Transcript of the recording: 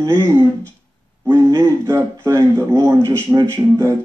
Need that thing that Lauren just mentioned, that.